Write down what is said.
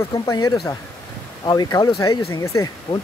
Los compañeros a ubicarlos a ellos en este punto.